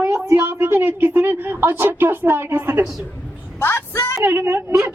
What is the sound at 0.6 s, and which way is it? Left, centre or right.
A woman's voice, right.